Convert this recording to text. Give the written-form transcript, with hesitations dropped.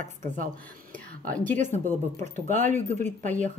сказал. Интересно было бы в Португалию, говорит, поехать.